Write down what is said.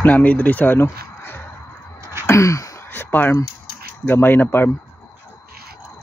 Nami diri sa ano, sa farm, gamay na farm.